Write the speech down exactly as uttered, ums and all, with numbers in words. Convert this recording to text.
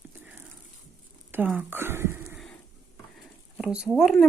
Так, розгорнемо.